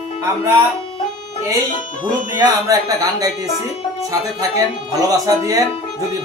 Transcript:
আমরা এই গ্রুপ নিয়ে আমরা একটা গান গাইতেছি, সাথে থাকেন, ভালোবাসা দিয়ে যদি।